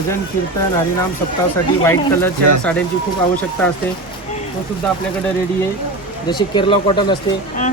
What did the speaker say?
भजन, कीर्तन, हरिनाम सप्ताहासाठी व्हाईट कलरच्या साड्यांची खूप आवश्यकता असते, तो सुद्धा आपल्याकडे रेडी आहे. जशी केरला कॉटन असते.